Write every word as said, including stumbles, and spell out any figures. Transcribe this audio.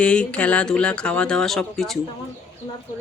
এই খেলাধুলা, খাওয়া দাওয়া সব কিছু।